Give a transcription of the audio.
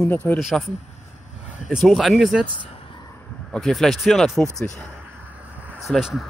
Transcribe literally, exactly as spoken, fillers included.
Heute schaffen. Ist hoch angesetzt. Okay, vielleicht vierhundertfünfzig. Ist vielleicht ein